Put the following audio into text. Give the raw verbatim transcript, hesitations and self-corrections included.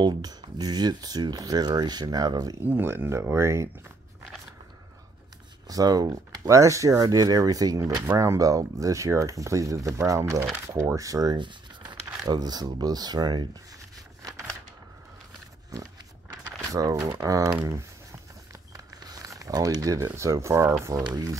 Jiu-Jitsu Federation out of England, right? So last year I did everything but brown belt. This year I completed the brown belt course, right, of the syllabus, right? So, um, I only did it so far for a reason.